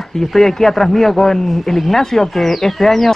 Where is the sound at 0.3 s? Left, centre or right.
Centre.